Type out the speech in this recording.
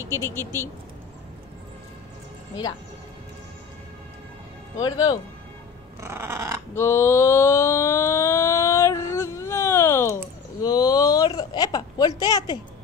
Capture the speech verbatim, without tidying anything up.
Kikirikiti. Mira. Gordo. Gordo. Gordo. Epa, voltéate.